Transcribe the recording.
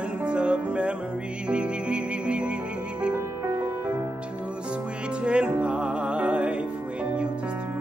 Of memory, too sweet in life when youth is through.